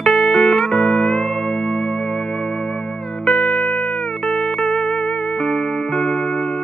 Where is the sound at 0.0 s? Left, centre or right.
Centre.